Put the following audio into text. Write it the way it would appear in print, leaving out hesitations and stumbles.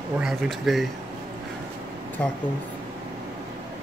We're having today tacos.